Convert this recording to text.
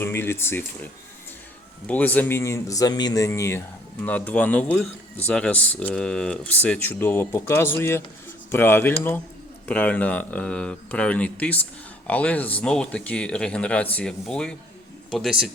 Цифри. Були замінені на два нових. Зараз все чудово показує. Правильно, правильний тиск, але знову таки регенерації як були по 10.